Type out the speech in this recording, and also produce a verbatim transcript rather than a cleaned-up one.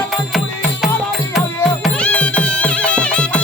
கூடி.